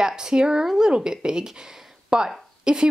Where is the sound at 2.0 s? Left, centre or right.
Centre.